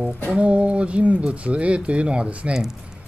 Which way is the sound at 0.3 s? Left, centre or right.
Right.